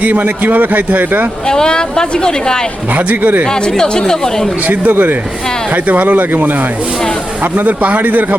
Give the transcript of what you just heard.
কি মানে কিভাবে খাইতে হয় এটা? এবার বাজি করে খায়। ভাজি করে? হ্যাঁ, সিদ্ধ সিদ্ধ করে। সিদ্ধ করে। হ্যাঁ। খাইতে ভালো লাগে মনে হয়। আপনাদের পাহাড়িদের খাবার।